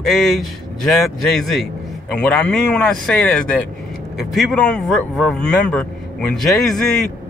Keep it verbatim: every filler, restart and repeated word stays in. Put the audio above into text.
Age Jay-Z. And what I mean when I say that is that if people don't re- remember when Jay-Z